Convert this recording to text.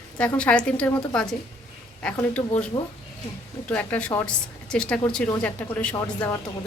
তো এখন 3:30-এর মতো বাজে, এখন একটু বসবো, একটু একটা শর্টস চেষ্টা করছি রোজ একটা করে শর্টস দেওয়ার তোমাদের।